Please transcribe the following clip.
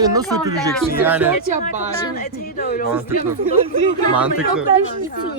Nasıl ütüleyeceksin yani? Yap bari. Eteği de öyle oldu. Mantıklı. Mantıklı.